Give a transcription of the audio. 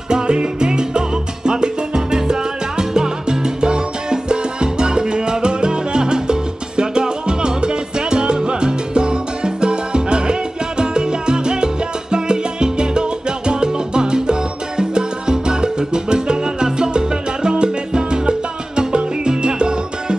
Cariñito, a mí tú no me salas más. Mi adorada, se acabó lo que se daba. Ella vaya, ella vaya, y que no te aguanto más. Que tú me salas la sopa, el arroz, me salas la farina.